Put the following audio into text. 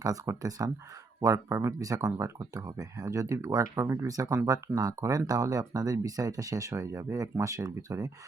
কাজ করতে চান, work permit visa convert করতে হবে। হ্যাঁ, যদি work permit visa convert না করেন তাহলে আপনাদের ভিসা এটা শেষ হয়ে যাবে ১ মাসের ভিতরে।